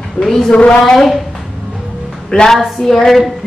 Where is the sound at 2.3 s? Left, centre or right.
Centre.